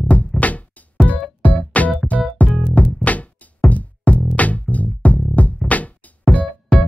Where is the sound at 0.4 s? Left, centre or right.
Left.